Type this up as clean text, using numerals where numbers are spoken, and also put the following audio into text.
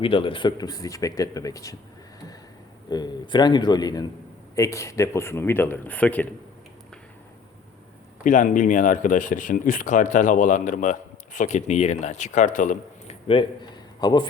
Vidaları söktüm sizi hiç bekletmemek için. Fren hidroliğinin ek deposunun vidalarını sökelim. Bilen bilmeyen arkadaşlar için üst kartel havalandırma soketini yerinden çıkartalım ve hava